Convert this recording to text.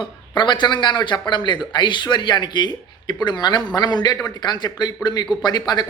ప్రవచనంగానో చెప్పడం లేదు. ఐశ్వర్యానికి ఇప్పుడు మనం ఉండేటువంటి కాన్సెప్ట్లో ఇప్పుడు మీకు 10, 11.